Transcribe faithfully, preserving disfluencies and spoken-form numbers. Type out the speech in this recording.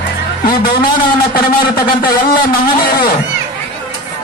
ಈ ಬಹುಮಾನವನ್ನು ಕೊಡಮಾಡತಕ್ಕಂಥ ಎಲ್ಲ ಮಹನೀಯರು.